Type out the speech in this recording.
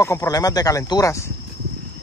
Con problemas de calenturas.